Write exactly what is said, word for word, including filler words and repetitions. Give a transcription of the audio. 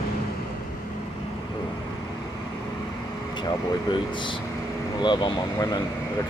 Ooh. Cowboy boots. I love them on women. They're